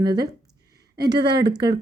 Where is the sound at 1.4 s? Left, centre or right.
Centre.